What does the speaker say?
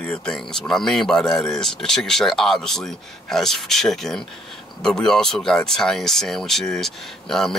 Of things. What I mean by that is the Chicken Shack obviously has chicken, but we also got Italian sandwiches, you know what I mean?